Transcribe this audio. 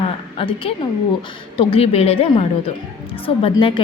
ಅದಕ್ಕೆ ನಾವು ತೊಗರಿ ಬೇಳೆದೇ ಮಾಡೋದು. ಸೊ ಬದನೆಕಾಯಿ.